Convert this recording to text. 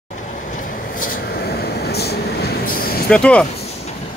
Inspetor!